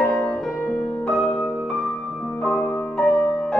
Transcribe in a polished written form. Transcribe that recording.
(no speech)